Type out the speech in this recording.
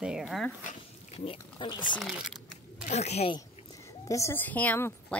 There. Come here. Let me see you. Okay. This is him.